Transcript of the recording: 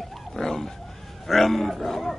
Vroom, vroom, vroom.